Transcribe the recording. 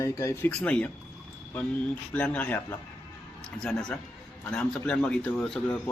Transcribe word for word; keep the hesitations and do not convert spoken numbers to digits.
काही फिक्स नाही आहे, पण प्लॅन आहे आपला जाण्याचा. आणि आमचा प्लॅन मग इथं सगळं.